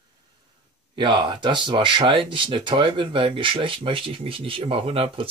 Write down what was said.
Ja, das ist wahrscheinlich eine Täubin, beim Geschlecht möchte ich mich nicht immer 100%